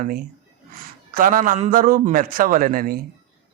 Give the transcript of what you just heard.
తననందరూ మెచ్చవలెనని.